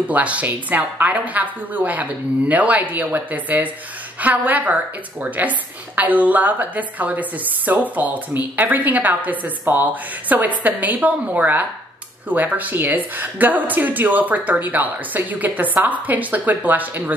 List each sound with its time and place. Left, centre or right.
0.1 s a woman's voice: centre